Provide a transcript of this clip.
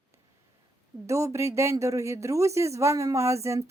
Добрий день, дорогі друзі! З вами магазин.